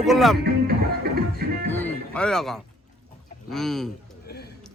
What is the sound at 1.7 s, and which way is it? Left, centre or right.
Music, centre.